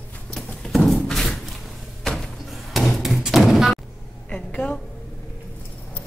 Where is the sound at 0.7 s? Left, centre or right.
Centre.